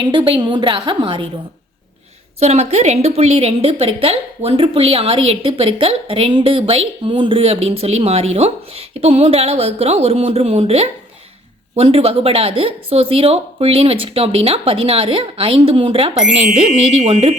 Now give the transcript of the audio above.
2/3 மாறிடும். ஸோ நமக்கு 2.2 பெருக்கல் 1.68 பெருக்கல் 2/3 அப்படின்னு சொல்லி மாறிடும். இப்போ 3ஆல் வகுக்கிறோம். 1 3 3, 1 வகுபடாது. ஸோ 0 புள்ளின்னு வச்சுக்கிட்டோம் அப்படின்னா 16, 5 3 15, மீதி 1.